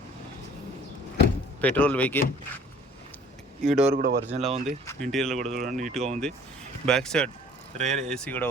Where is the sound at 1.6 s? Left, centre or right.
Centre.